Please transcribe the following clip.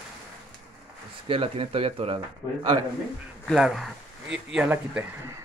Es que la tiene todavía atorada. A ver, claro, ya la quité.